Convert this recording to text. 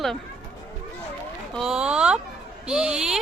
Hop. Bir.